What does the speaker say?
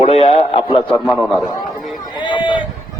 पुढे या, आपला सन्मान होणार आहे.